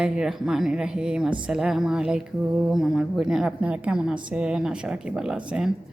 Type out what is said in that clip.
রহমান রাহিম। আসসালামু আলাইকুম আমার বোনের, আপনারা কেমন আছেন? আশা রাখি ভালো আছেন।